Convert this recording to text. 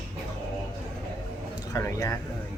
ขออนุญาตเลย